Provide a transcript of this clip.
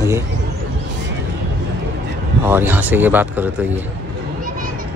ये। और यहाँ से ये बात करो तो ये।